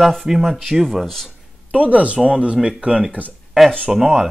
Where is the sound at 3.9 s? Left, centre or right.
Centre.